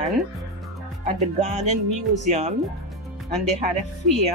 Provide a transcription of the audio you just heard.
At the Garden Museum, and they had a fair.